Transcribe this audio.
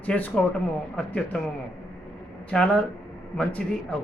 చేసుకోవటము అత్యుత్తమము, చాలా మంచిది.